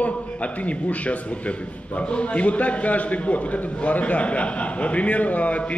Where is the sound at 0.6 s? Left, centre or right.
Left.